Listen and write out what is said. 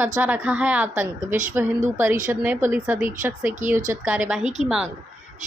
मचा रखा है आतंक। विश्व हिंदू परिषद ने पुलिस अधीक्षक से की उचित कार्यवाही की मांग।